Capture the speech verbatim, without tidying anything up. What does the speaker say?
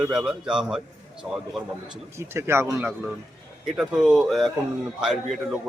ব্যবসা যা হয়, সকাল দোকান বন্ধ ছিল। কি থেকে আগুন লাগলো? এটা তো এখন ফায়ার ব্রিগেডের লোক।